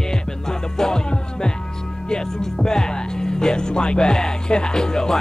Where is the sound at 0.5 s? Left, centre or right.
Centre.